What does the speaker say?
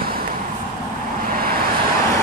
(no speech)